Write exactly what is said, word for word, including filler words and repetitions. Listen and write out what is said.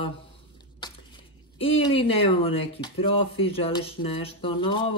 Ili nemamo neki profit, želiš nešto novo.